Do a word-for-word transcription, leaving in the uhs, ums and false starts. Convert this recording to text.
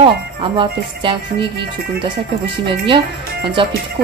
암호화폐 시장 분위기 조금 더 살펴보시면요. 먼저 비트코인.